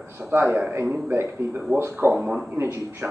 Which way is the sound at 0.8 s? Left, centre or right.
Right.